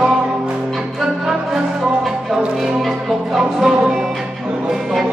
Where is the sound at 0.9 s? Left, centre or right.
Centre.